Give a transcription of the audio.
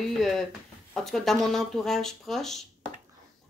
Eu, en tout cas dans mon entourage proche.